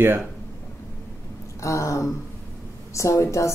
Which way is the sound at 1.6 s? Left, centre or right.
Left.